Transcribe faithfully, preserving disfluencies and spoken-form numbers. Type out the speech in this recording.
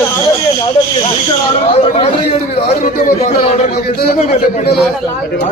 Order ఇవ్వండి మీరు. Order ఉంటే మాకు ఆర్డర్ మాకు ఎంత చెప్పి చెప్పినా.